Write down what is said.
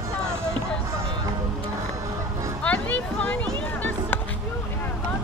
Aren't they funny? They're so cute. And I love